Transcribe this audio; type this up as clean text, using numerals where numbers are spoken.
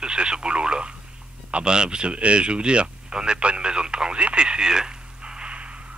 C'est ce boulot-là. Ah ben, vous savez, je vais vous dire. On n'est pas une maison de transit ici, hein.